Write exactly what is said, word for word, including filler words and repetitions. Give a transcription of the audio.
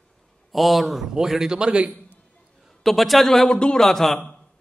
और वो हिरणी तो मर गई। तो बच्चा जो है वो डूब रहा था।